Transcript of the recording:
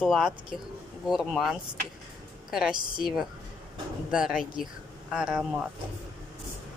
Сладких, гурманских, красивых, дорогих ароматов.